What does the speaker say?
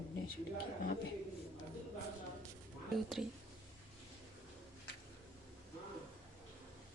విఘ్నేశ్వరుడికి ఆపే. 2 3.